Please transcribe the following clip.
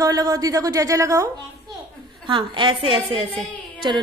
लगाओ दीदा को जय जय लगाओ। हाँ ऐसे ऐसे ऐसे, चलो।